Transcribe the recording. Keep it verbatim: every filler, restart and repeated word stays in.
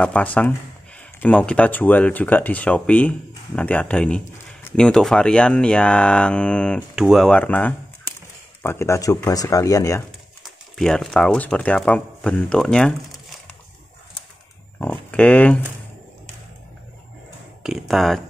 Pasang. Ini mau kita jual juga di Shopee, nanti ada ini. Ini untuk varian yang dua warna. Pak, kita coba sekalian ya, biar tahu seperti apa bentuknya. Oke, kita